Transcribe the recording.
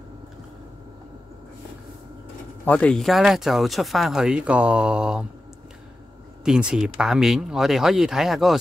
我哋而家咧就出返去呢個電池版面，我哋可以睇下嗰個。